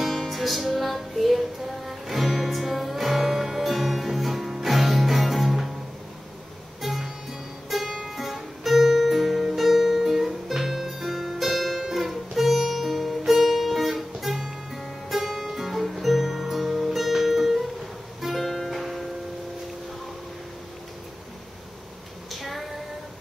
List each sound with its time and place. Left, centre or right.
0.0 s music: centre
6.8 s music: centre
22.3 s child singing: centre